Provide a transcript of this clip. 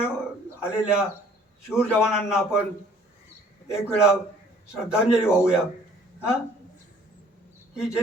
आलेल्या शूर जवानांना आपण एक वेळा श्रद्धांजली वाहूया. हां, की जे.